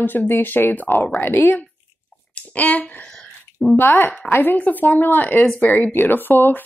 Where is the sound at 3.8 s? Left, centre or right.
Left.